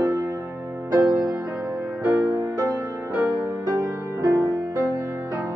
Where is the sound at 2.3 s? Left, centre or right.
Right.